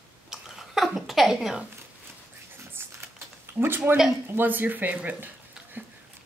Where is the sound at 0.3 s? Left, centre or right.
Centre.